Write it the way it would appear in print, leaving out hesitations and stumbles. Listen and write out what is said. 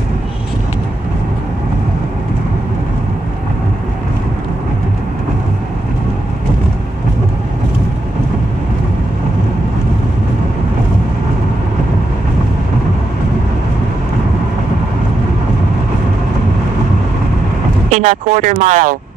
In a quarter mile,